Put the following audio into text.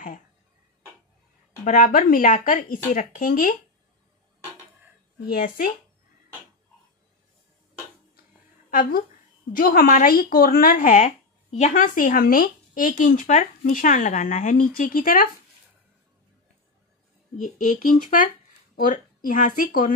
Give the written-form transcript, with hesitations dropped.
है। बराबर मिलाकर इसे रखेंगे ये ऐसे। अब जो हमारा ये कॉर्नर है, यहाँ से हमने 1 इंच पर निशान लगाना है नीचे की तरफ, ये 1 इंच पर, और यहाँ से कॉर्नर।